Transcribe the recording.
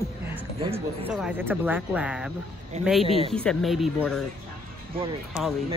So guys, it's a black lab. Maybe, he said maybe border collie.